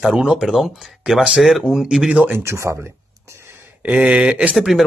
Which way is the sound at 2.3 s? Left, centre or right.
Right.